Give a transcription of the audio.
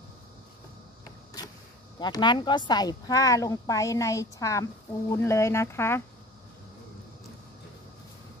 จากนั้นก็ใส่ผ้าลงไปในชามปูนเลยนะคะ